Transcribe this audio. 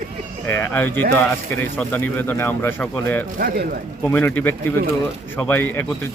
আয়োজিত আজকের এই শ্রদ্ধা নিবেদনে আমরা সকলে কমিউনিটি ব্যক্তিগত সবাই একত্রিত।